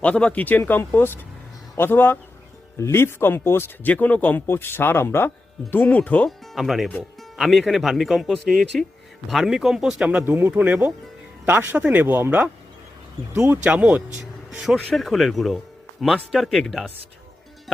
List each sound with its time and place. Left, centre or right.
0.0 s speech: centre
0.9 s a man's voice: left
3.9 s speech: left
5.7 s speech: left
6.2 s speech: centre
10.2 s speech: right
10.5 s speech: right
13.7 s speech: centre